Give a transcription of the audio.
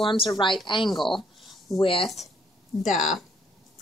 Forms a right angle with the